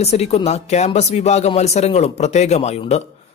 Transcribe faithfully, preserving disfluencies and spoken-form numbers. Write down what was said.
മത്സരിക്കുന്ന ക്യാമ്പസ് വിഭാഗ മത്സരങ്ങളും പ്രത്യേകമായുണ്ട്.